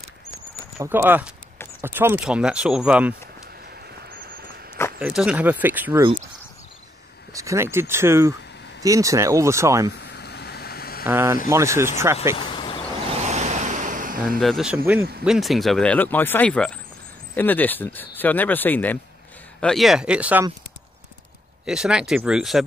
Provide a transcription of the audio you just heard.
I've got a TomTom that sort of, it doesn't have a fixed route. It's connected to the internet all the time and it monitors traffic. And there's some wind things over there. Look, my favourite in the distance. See, I've never seen them. Yeah, it's an active route, so.